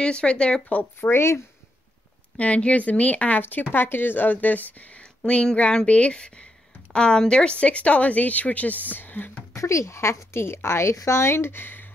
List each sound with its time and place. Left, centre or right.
0.0 s speech: left
0.7 s a woman's voice: left
1.1 s speech: left
2.3 s a woman's voice: left
5.2 s speech: centre; by 9.4 s left
9.5 s speech: left